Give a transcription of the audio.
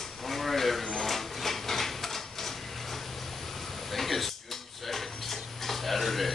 All right, everyone. I think it's June 2nd, Saturday.